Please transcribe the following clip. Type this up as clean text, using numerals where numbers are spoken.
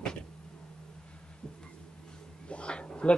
Let